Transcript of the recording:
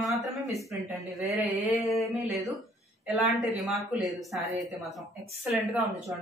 మాత్రమే మిస్ప్రింట్ అండి, వేరే ఏమీ లేదు, ఎలాంటి రిమార్కు లేదు. శారీ అయితే మాత్రం ఎక్సలెంట్ గా ఉంది చూడండి.